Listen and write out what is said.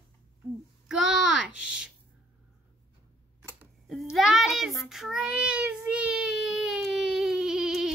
Gosh. That is crazy.